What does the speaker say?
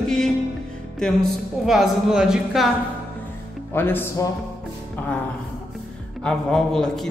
Aqui temos o vaso do lado de cá. Olha só a válvula aqui.